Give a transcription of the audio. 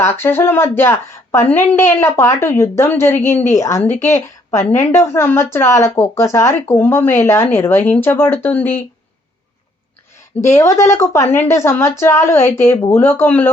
రాక్షసుల మధ్య 12 ఏళ్ల పాటు యుద్ధం జరిగింది. అందుకే 12 సంవత్సరాలకు ఒక్కసారి కుంభమేళా నిర్వహించబడుతుంది. దేవతలకు 12 సంవత్సరాలు అయితే భూలోకంలో